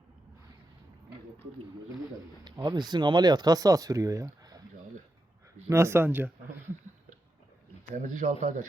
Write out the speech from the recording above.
Doktor gibi gözümüz de değil. Abi sizin ameliyat kaç saat sürüyor ya? Amca abi. Nasıl anca? Temiz iş 6 ayda.